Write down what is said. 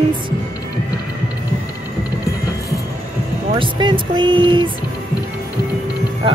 More spins, please.